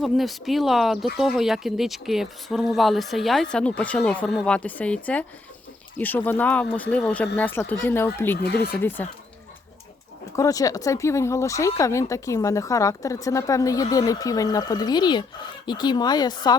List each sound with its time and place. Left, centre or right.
0.0 s a woman's voice: centre
8.4 s speech: left
10.3 s a woman's voice: centre